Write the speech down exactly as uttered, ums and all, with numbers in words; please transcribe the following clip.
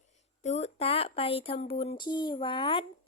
ตุ๊ต๊ะไปทำบุญที่วัด